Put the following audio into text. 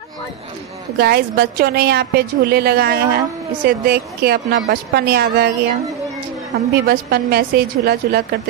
तो गाइस बच्चों ने यहाँ पे झूले लगाए हैं, इसे देख के अपना बचपन याद आ गया। हम भी बचपन में ऐसे ही झूला झूला करते।